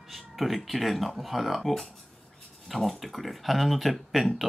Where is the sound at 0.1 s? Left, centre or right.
Centre.